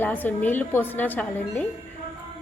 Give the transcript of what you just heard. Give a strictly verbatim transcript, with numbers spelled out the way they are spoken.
Glass నీళ్లు పోసినా చాలండి.